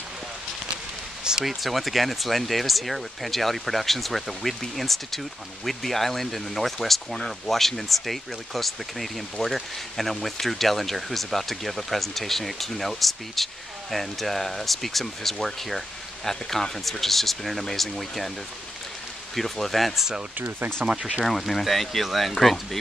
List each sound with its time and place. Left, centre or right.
1.4 s speech: centre
19.3 s speech: centre
20.9 s speech: centre
21.3 s speech: centre